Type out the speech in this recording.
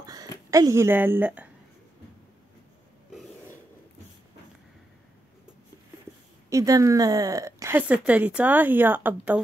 الهلال. إذا الحاسة الثالثة هي الضوء.